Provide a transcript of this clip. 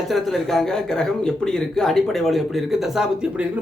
லட்சணத்தில் இருக்காங்க, கிரகம் எப்படி இருக்குது, அடிப்படை வலு எப்படி இருக்குது, தசாபுத்தி எப்படி இருக்குன்னு.